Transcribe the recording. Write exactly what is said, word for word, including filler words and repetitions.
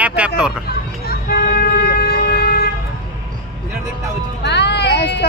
Cap cap cover कर।